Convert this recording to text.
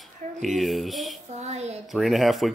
He is 3.5 weeks.